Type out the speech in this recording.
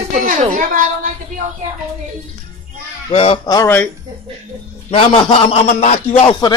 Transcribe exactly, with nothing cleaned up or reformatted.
For the show. Everybody don't like to be on camera. Well, all right. Now I'm I'm, I'm gonna knock you out for that.